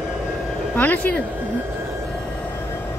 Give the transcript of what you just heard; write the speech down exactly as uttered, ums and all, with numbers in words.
I wanna see the.